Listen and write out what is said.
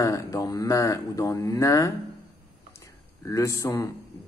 Dans main ou dans nain, le son.